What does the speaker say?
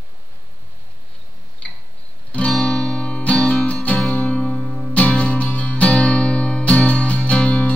(no speech)